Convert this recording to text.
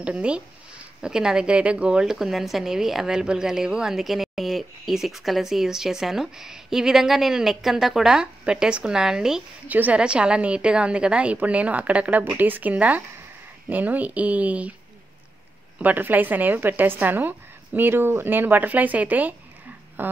ఉంటుంది. ఓకే, నా దగ్గర అయితే గోల్డ్ కుందన్స్ అనేవి అవైలబుల్గా లేవు, అందుకే నేను ఈ 6 కలర్స్ యూజ్ చేశాను. ఈ విధంగా నేను నెక్ అంతా కూడా పెట్టేసుకున్నాను అండి. చూసారా, చాలా నీట్గా ఉంది కదా. ఇప్పుడు నేను అక్కడక్కడ బుటీస్ కింద నేను ఈ బటర్ఫ్లైస్ అనేవి పెట్టేస్తాను. నేను బటర్ఫ్లైస్ అయితే